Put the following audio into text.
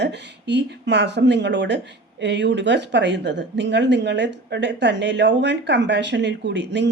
ഈ മാസം നിങ്ങളോട് യൂണിവേഴ്സ് പറയുന്നത്. നിങ്ങൾ നിങ്ങളുടെ തന്നെ ലവ് ആൻഡ് കമ്പാഷനിൽ കൂടി.